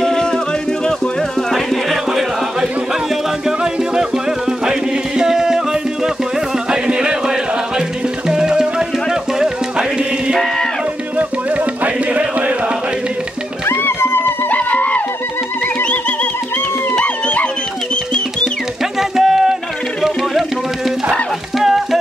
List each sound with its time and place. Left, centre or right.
0.0 s music: centre
1.5 s music: centre
3.4 s music: centre
11.1 s music: right
13.7 s music: left
14.5 s music: left
18.9 s music: centre